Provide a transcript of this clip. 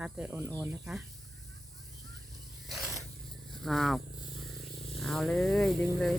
แต่อ่อนๆนะคะ เอาเลยดึงเลย